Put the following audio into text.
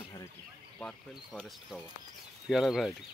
Variety purple forest cover. পেয়ারা variety.